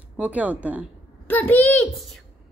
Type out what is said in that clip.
वो क्या होता है? पपीत।